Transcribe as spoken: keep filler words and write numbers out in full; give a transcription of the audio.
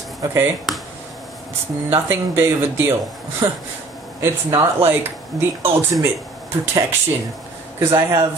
Okay? It's nothing big of a deal. It's not like the ultimate protection, because I have